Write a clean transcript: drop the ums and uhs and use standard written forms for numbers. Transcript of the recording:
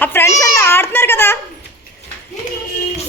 ఆ ఫ్రెండ్స్ అంతా ఆడుతున్నారు కదా.